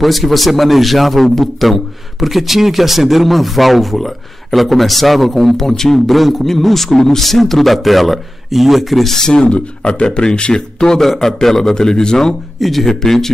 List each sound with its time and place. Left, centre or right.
0.0 s a man's voice: centre
9.1 s speech: centre
11.0 s a man's voice: centre
12.5 s a man's voice: centre